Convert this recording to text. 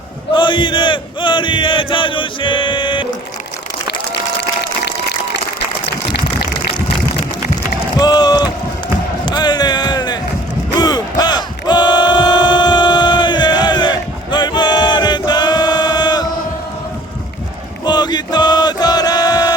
너희는 우리의 자존심. 오 알레 알레 우하 오 알레 알레 널 부른다. 목이 터져라.